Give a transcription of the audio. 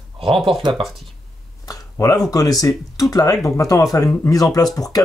Remporte la partie. Voilà, vous connaissez toute la règle. Donc maintenant, on va faire une mise en place pour 4